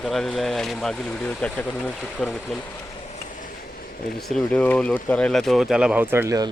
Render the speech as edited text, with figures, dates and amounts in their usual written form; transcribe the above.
करायला आहे आणि मागील व्हिडिओ त्याच्याकडूनच शूट करून घेतलेला आणि दुसरी व्हिडिओ लोड करायला तो त्याला भाव चढलेला.